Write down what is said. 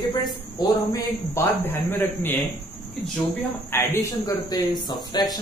Friends, और हमें एक बात ध्यान में रखनी है कि जो भी हम एडिशन करते हैं, सब्सट्रैक्शन।